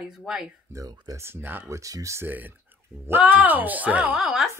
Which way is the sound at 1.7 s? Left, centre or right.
Right.